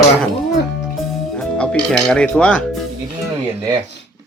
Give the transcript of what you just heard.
เอาพริกแห้งก็ได้ตัว กินเรียนเด้